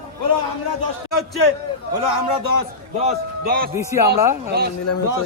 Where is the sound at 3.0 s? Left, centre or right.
Right.